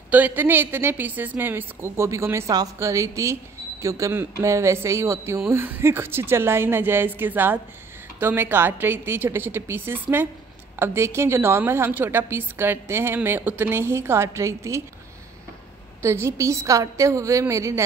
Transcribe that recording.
तो इतने इतने पीसेस में इसको गोभी को मैं साफ़ कर रही थी, क्योंकि मैं वैसे ही होती हूँ कुछ चला ही ना जाए इसके साथ। तो मैं काट रही थी छोटे छोटे पीसेस में। अब देखें जो नॉर्मल हम छोटा पीस करते हैं मैं उतने ही काट रही थी। तो जी पीस काटते हुए मेरी